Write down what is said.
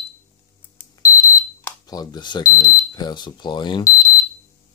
Plug the secondary power supply in.